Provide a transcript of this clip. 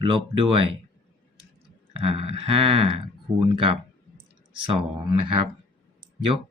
ลบด้วย 5 คูณกับ 2 นะครับ ยก